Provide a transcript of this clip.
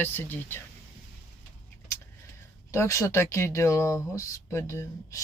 Сидіть. Так що такі діла, господи.